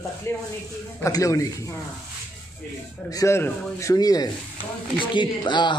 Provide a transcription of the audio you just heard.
पतले होने की है। पतले होने की। हाँ। सर सुनिए, इसकी।